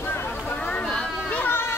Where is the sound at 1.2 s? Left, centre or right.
Left.